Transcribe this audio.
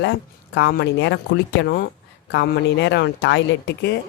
1/4 மணி நேரம் குளிக்கணும், 1/4 மணி நேரம் டாய்லெட்டுக்கு.